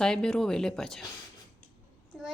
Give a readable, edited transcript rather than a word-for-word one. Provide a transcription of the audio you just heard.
સાહેબે રોવે લે પાછા.